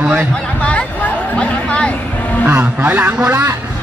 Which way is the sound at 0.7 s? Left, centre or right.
Left.